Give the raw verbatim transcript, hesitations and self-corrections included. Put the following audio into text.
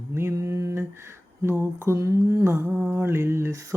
നിന്ന് നോക്കുന്നാളിൽ.